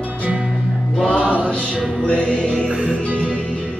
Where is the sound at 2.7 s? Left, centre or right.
Right.